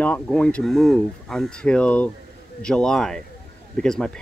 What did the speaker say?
Not going to move until July because my